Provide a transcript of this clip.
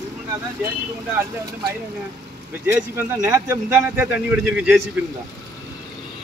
தான் ஜேசிபி கொண்டா அல்ல வந்து மயிரங்க. இப்போ ஜேசிபி இருந்தால் நேற்றே முந்தா நேற்றே தண்ணி வடிஞ்சிருக்கு ஜேசிபி இருந்தா.